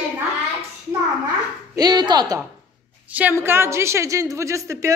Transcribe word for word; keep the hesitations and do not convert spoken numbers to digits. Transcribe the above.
Mama. I tata. Siemka, dzisiaj dzień dwudziesty pierwszy.